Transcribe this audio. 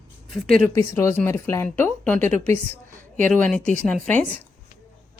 50 rupees rosemary plant, 20 rupees ఎరువు అని తీసినాను friends.